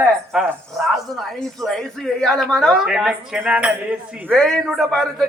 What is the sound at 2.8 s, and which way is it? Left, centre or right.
Speech, centre.